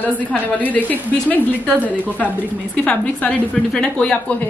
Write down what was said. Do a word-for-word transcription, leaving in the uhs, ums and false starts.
Colours दिखाने वाली हूँ। देखिए बीच में ग्लिटर्स है, देखो फैब्रिक में, इसके फैब्रिक सारे डिफरेंट डिफरेंट है। कोई आपको